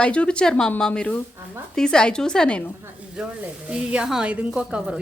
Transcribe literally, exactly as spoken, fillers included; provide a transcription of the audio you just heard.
అవి చూపించారు మా అమ్మ మీరు తీసి అవి చూసా నేను. ఈ ఆహా, ఇది ఇంకో కవర్.